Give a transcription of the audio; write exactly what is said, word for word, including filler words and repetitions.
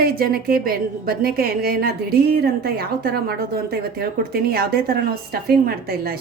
ಜನಕ್ಕೆ ಬೆನ್ ಬದನೆಕಾಯಿ ಎಣ್ಗಾಯಿನ ದಿಢೀರ್ ಅಂತ ಯಾವ ಥರ ಮಾಡೋದು ಅಂತ ಇವತ್ತು ಹೇಳ್ಕೊಡ್ತೀನಿ. ಯಾವುದೇ ಥರ ನಾವು ಸ್ಟಫಿಂಗ್ ಮಾಡ್ತಾ ಇಲ್ಲ.